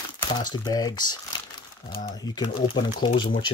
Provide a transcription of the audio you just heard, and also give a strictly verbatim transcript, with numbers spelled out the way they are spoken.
plastic bags. Uh, you can open and close them, which